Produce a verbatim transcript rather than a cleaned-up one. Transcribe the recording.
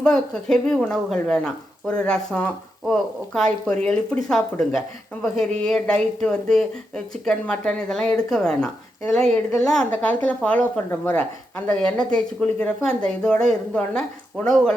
ரொம்ப ஹெவி உணவுகள் வேணாம். ஒரு ரசம், ஓ காய் பொரியல் இப்படி சாப்பிடுங்க. ரொம்ப ஹெவியாக டயட்டு வந்து சிக்கன் மட்டன் இதெல்லாம் எடுக்க வேணாம். இதெல்லாம் இதெல்லாம் அந்த காலத்தில் ஃபாலோ பண்ணுற முறை. அந்த எண்ணெய் தேய்ச்சி குளிக்கிறப்ப அந்த இதோடு இருந்தோன்னே உணவுகள்.